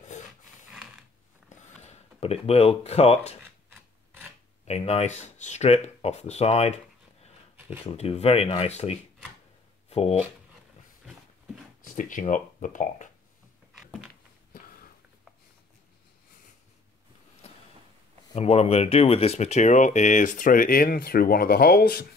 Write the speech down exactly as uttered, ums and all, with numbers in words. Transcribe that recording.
But it will cut a nice strip off the side, which will do very nicely for stitching up the pot. And what I'm going to do with this material is thread it in through one of the holes.